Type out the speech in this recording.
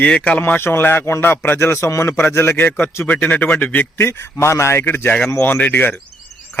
ఏ కల్మాషం లేకుండా ప్రజల సొమ్మును ప్రజలకే ఖర్చు పెట్టినటువంటి వ్యక్తి మా నాయకుడు జగన్మోహన్ రెడ్డి గారు.